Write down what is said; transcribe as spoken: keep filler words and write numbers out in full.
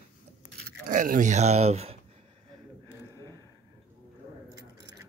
And we have.